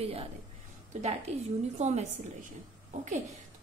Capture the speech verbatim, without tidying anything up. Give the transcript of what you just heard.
जा रहे हैं, तो that is uniform acceleration. Okay.